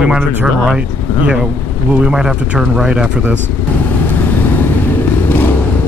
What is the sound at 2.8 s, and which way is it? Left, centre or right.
Speech, centre.